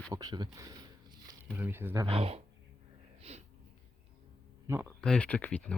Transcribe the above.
Pokrzywy. Może mi się zdawało. No, to jeszcze kwitną.